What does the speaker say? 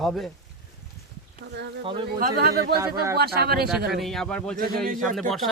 হবে। হবে হবে বলছে তো বর্ষা আবার এসে গেল। আবার বলছে যে এই সামনে বর্ষা।